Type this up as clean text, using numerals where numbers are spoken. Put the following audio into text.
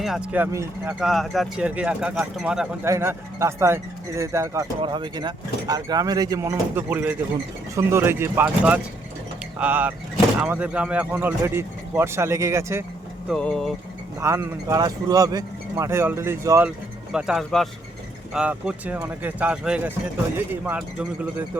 আজকে আমি একা যাচ্ছি আর কি, একা কাস্টমার এখন যাই না, রাস্তায় যেতে যেতে আর কাস্টমার হবে কিনা। আর গ্রামের এই যে মনোমুগ্ধ পরিবেশ দেখুন, সুন্দর এই যে পাট গাছ। আর আমাদের গ্রামে এখন অলরেডি বর্ষা লেগে গেছে, তো ধান গাড়া শুরু হবে। মাঠে অলরেডি জল বা চাষবাস করছে অনেকে, চাষ হয়ে গেছে। তো এই মাঠ জমিগুলো দেখতে।